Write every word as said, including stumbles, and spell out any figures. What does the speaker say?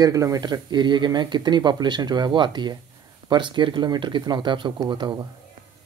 Kilometre area के में कितनी पॉपुलेशन जो है वो आती है, पर स्क्वायर किलोमीटर कितना होता है आप सबको पता होगा।